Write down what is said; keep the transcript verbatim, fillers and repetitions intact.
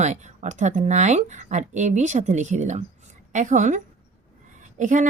নয়, অর্থাৎ nine R A B সাথে লিখে দিলাম। এখন এখানে।